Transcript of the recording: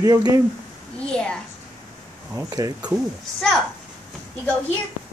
Video game? Yeah. Okay, cool. So, you go here.